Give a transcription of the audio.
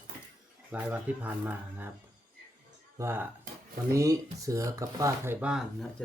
หลายวันที่ผ่านมานะครับ ว่าวันนี้เสือกับป้าไทยบ้านนะจะ